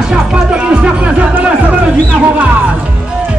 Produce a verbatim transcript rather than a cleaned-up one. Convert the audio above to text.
Chapada que se apresenta nessa grande cavalgada.